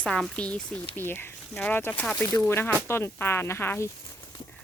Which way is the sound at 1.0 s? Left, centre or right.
Left.